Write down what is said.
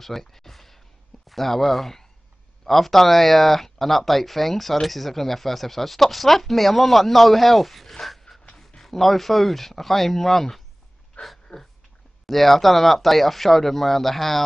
Sweet. Ah, well, I've done a an update thing, so this is going to be our first episode. Stop slapping me! I'm on like no health, no food. I can't even run. Yeah, I've done an update. I've showed them around the house.